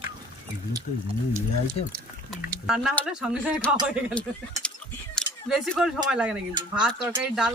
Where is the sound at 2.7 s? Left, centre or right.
Centre.